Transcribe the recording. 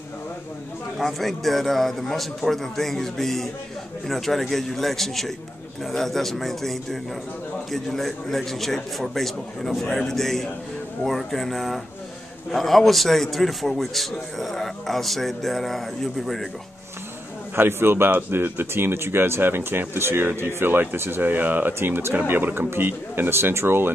I think that the most important thing is try to get your legs in shape. You know, that's the main thing, to get your legs in shape for baseball, for everyday work. And I would say 3 to 4 weeks, I'll say that you'll be ready to go. How do you feel about the team that you guys have in camp this year? Do you feel like this is a team that's going to be able to compete in the Central?